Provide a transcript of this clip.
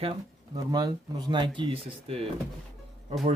Normal, unos Nikes, Air Force.